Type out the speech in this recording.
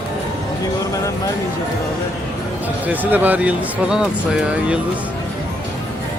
Bunu görmeden vermeyeceğiz herhalde. Titresi de bari yıldız falan atsa ya. Yıldız.